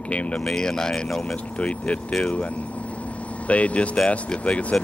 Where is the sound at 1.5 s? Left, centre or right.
Left.